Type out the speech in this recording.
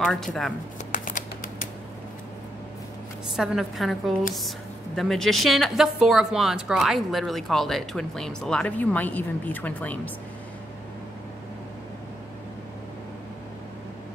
Are to them. Seven of Pentacles, the Magician, the Four of Wands. Girl, I literally called it twin flames. A lot of you might even be twin flames.